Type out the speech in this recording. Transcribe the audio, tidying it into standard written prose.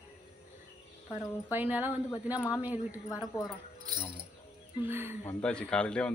பரவாயில்ல, ஃபைனலாக வந்து பார்த்தீங்கன்னா மாமியார் வீட்டுக்கு வர போகிறோம். ஆமாம், வந்தாச்சு. காலையிலே.